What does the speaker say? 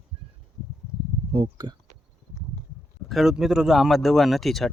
Okay ખેડૂત મિત્રો, જો આમાં દવા નથી છાંટી.